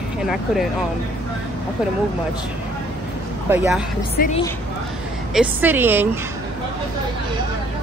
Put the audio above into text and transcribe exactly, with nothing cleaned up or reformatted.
And I couldn't um I couldn't move much. But yeah, the city is citying.